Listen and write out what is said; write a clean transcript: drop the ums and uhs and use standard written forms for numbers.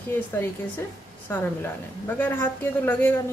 ये इस तरीके से सारा मिला लें, बगैर हाथ के तो लगेगा नहीं।